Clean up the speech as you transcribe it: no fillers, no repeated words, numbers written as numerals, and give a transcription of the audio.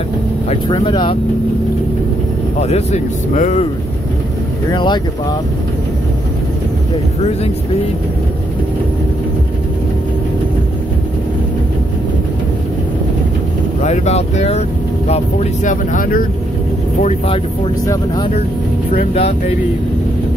I trim it up. Oh, this thing's smooth. You're gonna like it, Bob. Okay, cruising speed. Right about there, about 4,700, 45 to 4,700, trimmed up maybe.